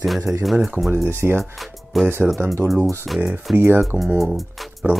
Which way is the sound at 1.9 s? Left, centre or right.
Centre.